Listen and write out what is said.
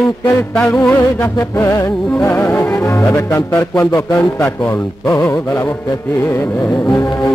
Que el tagüe ya se planta, sabe cantar cuando canta con toda la voz que tiene.